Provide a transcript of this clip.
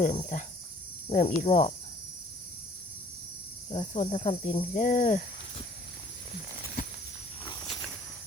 เริ่มจ้ะ เริ่มอีกรอบ เราส่วนทางคำตีนเด้อ